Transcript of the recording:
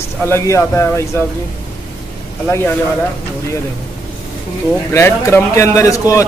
अलग ही आता है भाई साहब जी, अलग ही आने वाला है। और ये देखो तो ब्रेड क्रम के अंदर इसको।